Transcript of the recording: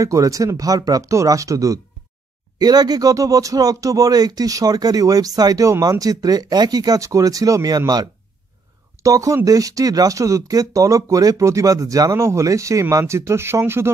করেছেন ভারপ্রাপ্ত রাষ্ট্রদূত। এর আগে গত বছর অক্টোবরে একটি সরকারি ওয়েবসাইটেও মানচিত্রে একই কাজ করেছিল মিয়ানমার। তখন দেশটির রাষ্ট্রদূতকে তলব করে প্রতিবাদ জানানো হলে সেই মানচিত্র সংশোধন।